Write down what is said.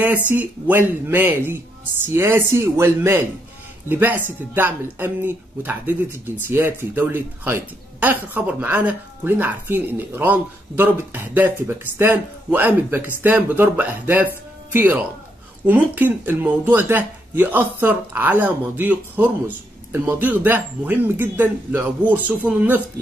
السياسي والمالي، السياسي والمالي لبعثة الدعم الأمني متعددة الجنسيات في دولة هايتي. آخر خبر معانا، كلنا عارفين إن إيران ضربت أهداف في باكستان، وقامت باكستان بضرب أهداف في إيران، وممكن الموضوع ده يأثر على مضيق هرمز. المضيق ده مهم جدا لعبور سفن النفط.